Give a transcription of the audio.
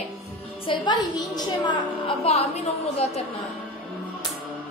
Se il Bari vince, ma va a meno 1 dalla Ternana.